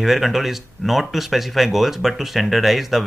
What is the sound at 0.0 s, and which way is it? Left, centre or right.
Speech, centre.